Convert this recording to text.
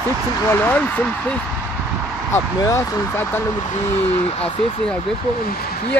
17:59 Uhr ab Moers und fährt dann über die A40 nach Duisburg und hier.